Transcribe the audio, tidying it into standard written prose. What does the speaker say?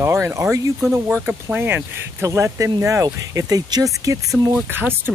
And are you going to work a plan to let them know if they just get some more customers?